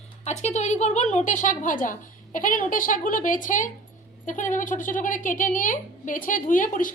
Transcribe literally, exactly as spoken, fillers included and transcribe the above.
আজকে তৈরি করব নোটে শাক ভাজা। এখানে নোটে শাকগুলো বেছে দেখুন এভাবে ছোটো ছোটো করে কেটে নিয়ে বেছে ধুয়ে পরিষ্কার।